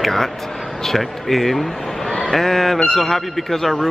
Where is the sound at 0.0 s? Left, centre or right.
Centre.